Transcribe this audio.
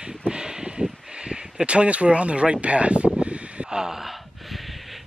They're telling us we're on the right path.